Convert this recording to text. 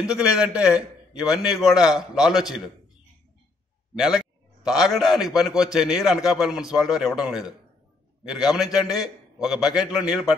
ఎందుకు లేదంటే ఇవన్నీ కూడా లాలోచీలు. నెల తాగడానికి పనికొచ్చే నీరు అనకాపల్లి మున్సిపాలిటీ వారు ఇవ్వడం లేదు. మీరు గమనించండి, ఒక బకెట్లో నీళ్లు.